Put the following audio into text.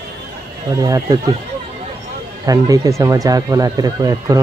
और यहाँ तक कि ठंडी के समय मजाक बना के रखो है।